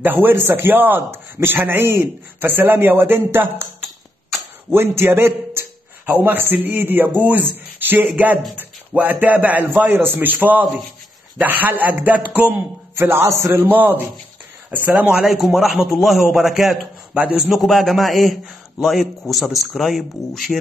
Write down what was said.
ده ورثك ياض مش هنعين. فسلام يا واد انت وانت يا بت. هقوم اغسل ايدي يجوز شيء جد، واتابع الفيروس مش فاضي. ده حال اجدادكم في العصر الماضي. السلام عليكم ورحمة الله وبركاته. بعد اذنكم بقى يا جماعة إيه، like و subscribe و share.